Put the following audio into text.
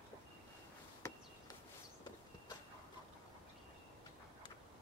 (no speech)